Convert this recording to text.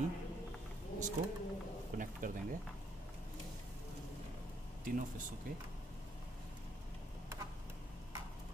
इसको कनेक्ट कर देंगे तीनों फेसों के।